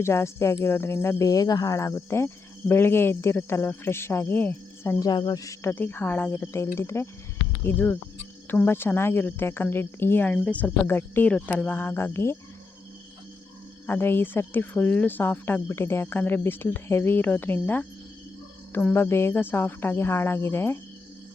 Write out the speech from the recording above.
ಜಾಸ್ತಿ ಆಗಿರೋದ್ರಿಂದ ಬೇಗ ಹಾಳಾಗುತ್ತೆ. ಬೆಳಗ್ಗೆ ಎದ್ದಿರುತ್ತಲ್ವ ಫ್ರೆಶ್ ಆಗಿ, ಸಂಜೆ ಆಗೋಷ್ಟೊತ್ತಿಗೆ ಹಾಳಾಗಿರುತ್ತೆ. ಇಲ್ದಿದ್ರೆ ಇದು ತುಂಬ ಚೆನ್ನಾಗಿರುತ್ತೆ. ಯಾಕಂದರೆ ಈ ಅಣಬೆ ಸ್ವಲ್ಪ ಗಟ್ಟಿ ಇರುತ್ತಲ್ವ, ಹಾಗಾಗಿ. ಆದರೆ ಈ ಸರ್ತಿ ಫುಲ್ಲು ಸಾಫ್ಟ್ ಆಗಿಬಿಟ್ಟಿದೆ. ಯಾಕಂದರೆ ಬಿಸಿಲು ಹೆವಿ ಇರೋದ್ರಿಂದ ತುಂಬ ಬೇಗ ಸಾಫ್ಟಾಗಿ ಹಾಳಾಗಿದೆ.